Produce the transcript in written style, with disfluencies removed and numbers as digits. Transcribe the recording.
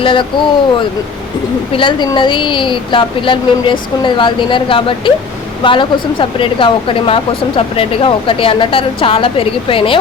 పిల్లలు తిన్నది ఇట్లా పిల్లలు మేము చేసుకున్నది వాళ్ళు తినరు కాబట్టి వాళ్ళ కోసం సపరేట్గా ఒకటి, మా కోసం సపరేట్గా ఒకటి అన్నట్టు అలా చాలా పెరిగిపోయినాయి.